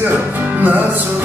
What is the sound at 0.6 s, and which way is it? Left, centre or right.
Music, right.